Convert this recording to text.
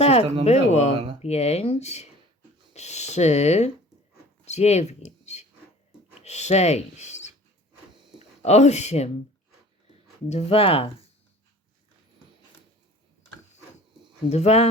Tak Coś tam nam dało, było. Ale 5, 3, 9, 6, 8, 2, 2.